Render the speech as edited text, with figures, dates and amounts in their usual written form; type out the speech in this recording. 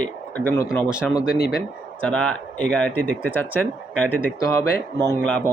একদম নতুন অবস্থার মধ্যে নেবেন। যারা এই গাড়িটি দেখতে চাচ্ছেন, গাড়িটি দেখতে হবে মংলা।